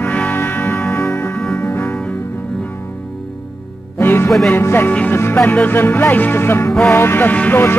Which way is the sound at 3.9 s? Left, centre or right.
Left.